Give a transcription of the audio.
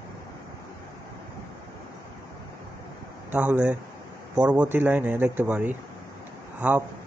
তাহলে পরবর্তী লাইনে লিখতে পারি হাফ।